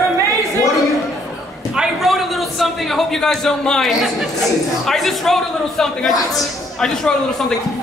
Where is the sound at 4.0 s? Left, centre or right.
Centre.